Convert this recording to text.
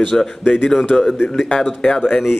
They didn't add any.